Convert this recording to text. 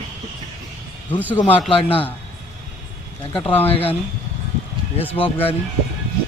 దురుసుగా మాట్లాడిన వెంకటరామయ్య కానీ, యేసుబాబు కానీ.